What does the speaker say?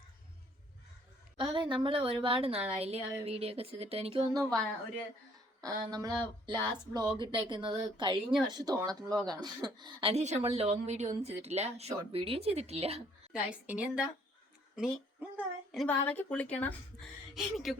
വാവേ, നമ്മൾ ഒരുപാട് നാളായില്ലേ വാവേ വീഡിയോ ഒക്കെ ചെയ്തിട്ട്. എനിക്ക് തോന്നുന്നു ഒരു നമ്മൾ ലാസ്റ്റ് വ്ളോഗ് ഇട്ടേക്കുന്നത് കഴിഞ്ഞ വർഷത്തെ ഓണത്ത് വ്ളോഗാണ്. അതിനുശേഷം നമ്മൾ ലോങ് വീഡിയോ ഒന്നും ചെയ്തിട്ടില്ല, ഷോർട്ട് വീഡിയോ ചെയ്തിട്ടില്ല. ഗൈസ്, ഇനി എന്താ, ഇനി എന്താ, ഇനി വാവയ്ക്ക് കുളിക്കണം, എനിക്ക്.